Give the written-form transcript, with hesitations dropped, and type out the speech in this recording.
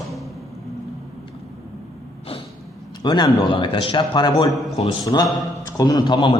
Önemli olan arkadaşlar parabol konusunu, konunun tamamını.